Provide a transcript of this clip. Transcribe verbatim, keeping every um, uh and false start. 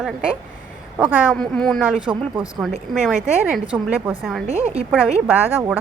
అంటే ఒక మూడు నాలుగు చెంబులు పోసుకోండి. మేమైతే రెండు చెంబులే పోసామండి. ఇప్పుడు అవి బాగా ఉడక.